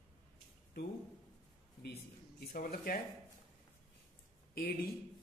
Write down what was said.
To BC। इसका मतलब क्या है, AD।